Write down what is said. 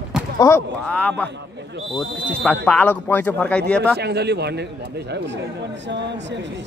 ओहो बाबा, हो त्यस्तो पालोको पैँचो फर्काइदिए त। स्याङ्जली भन्दैछ है उसले।